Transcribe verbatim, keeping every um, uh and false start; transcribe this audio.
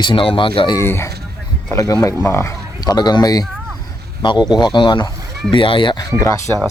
Gising na umaga ay talagang may ma, talagang may makukuha kang ano, biyaya, grasya.